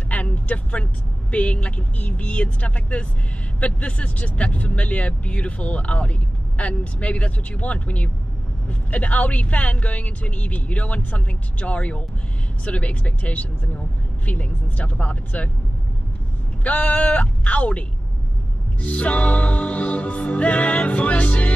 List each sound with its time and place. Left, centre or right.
0.1 s vehicle: left
1.3 s speech: left
16.6 s speech: left